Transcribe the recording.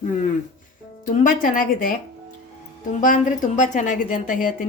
ತುಂಬ ಚೆನ್ನಾಗಿದೆ. ತುಂಬ ಅಂದರೆ ತುಂಬ ಚೆನ್ನಾಗಿದೆ ಅಂತ ಹೇಳ್ತೀನಿ.